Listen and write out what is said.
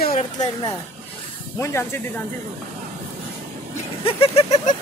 ஒரு இடத்துல என்ன மூஞ்சி அனுப்பிச்சு அனுப்பிச்சு.